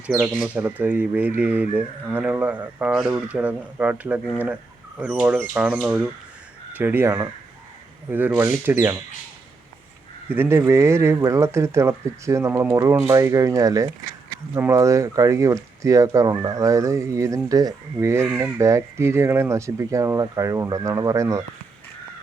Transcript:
കിടക്കുന്ന സ്ഥലത്ത് ഈ വേലിയിൽ അങ്ങനെയുള്ള കാട് പിടിച്ച് കിടക്കുന്ന കാട്ടിലൊക്കെ ഇങ്ങനെ ഒരുപാട് കാണുന്ന ഒരു ചെടിയാണ്. ഇതൊരു വള്ളിച്ചെടിയാണ്. ഇതിന്റെ വേര് വെള്ളത്തിൽ തിളപ്പിച്ച് നമ്മൾ മുറിവുണ്ടായി കഴിഞ്ഞാൽ നമ്മളത് കഴുകി വൃത്തിയാക്കാറുണ്ട്. അതായത് ഇതിന്റെ വേരിന് ബാക്ടീരിയകളെ നശിപ്പിക്കാനുള്ള കഴിവുണ്ടെന്നാണ് പറയുന്നത്.